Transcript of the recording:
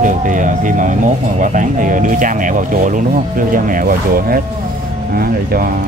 Được thì khi mà mai mốt mà hỏa táng thì đưa cha mẹ vào chùa luôn đúng không? Đưa cha mẹ vào chùa hết để cho.